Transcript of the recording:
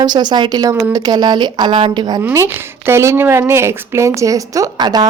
సొసైటీలో ముందుకెళ్ళాలి, అలాంటివన్నీ తెలియనివన్నీ ఎక్స్ప్లెయిన్ చేస్తూ.